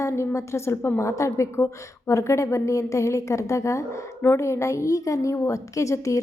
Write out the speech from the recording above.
ನಿಮ್ಮ ಹತ್ರ ಸ್ವಲ್ಪ ಮಾತಾಡಬೇಕು, ಹೊರಗಡೆ ಬನ್ನಿ ಅಂತ ಹೇಳಿ ಕರೆದಾಗ, ನೋಡಿ ಅಣ್ಣ, ಈಗ ನೀವು ಅತ್ತಿಗೆ ಜೊತೆ.